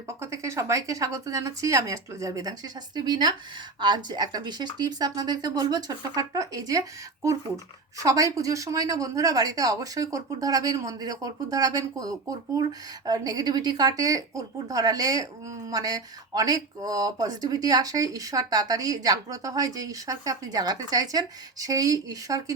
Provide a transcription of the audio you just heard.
পক্ষ থেকে সবাইকে স্বাগত জানাচ্ছি। আমি অ্যাস্ট্রোলজার বেদাংশী শাস্ত্রী বিনা। আজ একটা বিশেষ টিপস আপনাদেরকে বলবো, ছোট্টখাট্ট। এই যে কর্পূর, সবাই পুজোর সময় না বন্ধুরা বাড়িতে অবশ্যই কর্পূর ধরাবেন, মন্দিরে কর্পূর ধরাবেন। কর্পূর নেগেটিভিটি কাটে, কর্পূর ধরালে মানে অনেক পজিটিভিটি আসে, ঈশ্বর তাড়াতাড়ি জাগ্রত হয়। যে ঈশ্বরকে আপনি জাগাতে চাইছেন সেই ঈশ্বর।